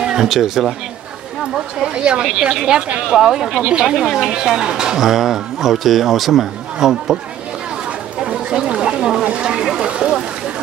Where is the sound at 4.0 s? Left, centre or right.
Centre.